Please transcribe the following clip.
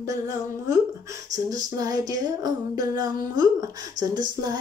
Day long, ooh. Send the slide, yeah, all day long, ooh. Send the slide.